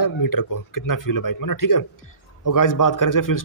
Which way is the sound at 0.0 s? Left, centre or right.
Left.